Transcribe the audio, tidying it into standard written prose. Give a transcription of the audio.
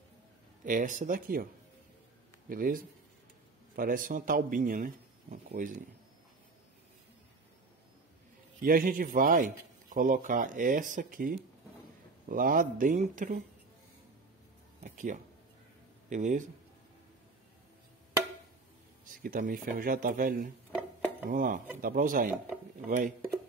Essa daqui, ó. Beleza? Parece uma taubinha, né? Uma coisinha. E a gente vai colocar essa aqui lá dentro. Aqui, ó. Beleza? Esse aqui tá meio enferrujado, tá velho, né? Vamos lá, ó. Dá pra usar ainda. Vai.